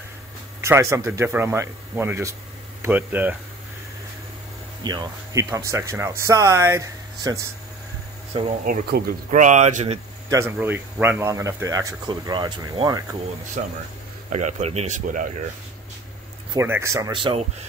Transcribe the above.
Try something different. I might want to just put the, you know, heat pump section outside, since so it won't overcool the garage, and it doesn't really run long enough to actually cool the garage when you want it cool in the summer. I got to put a mini split out here for next summer. So